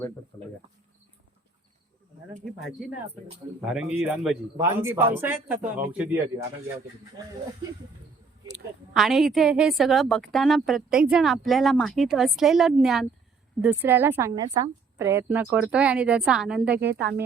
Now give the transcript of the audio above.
चला या. ही भाजी ना आपण भारंगी रानभाजी. पावसाळ्यात खातो आम्ही. औषधी आहे ती, रानात गावात. आणि इथे हे सगळं बघताना प्रत्येकजण आपल्याला माहीत असलेलं ज्ञान दुसऱ्याला सांगण्याचा प्रयत्न करतोय आणि त्याचा आनंद घेत आम्ही.